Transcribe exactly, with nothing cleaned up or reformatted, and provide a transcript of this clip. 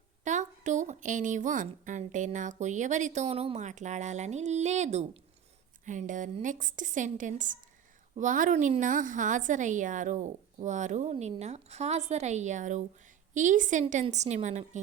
talk to anyone అంటే నాకు ఎవరితోనూ మాట్లాడాలని లేదు. And next sentence, వారు నిన్న హాజరయ్యారు. వారు నిన్న హాజరయ్యారు. ఈ సెంటెన్స్ని మనం.